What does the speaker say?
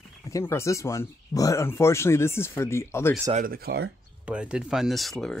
I came across this one, but unfortunately this is for the other side of the car. But I did find this sliver.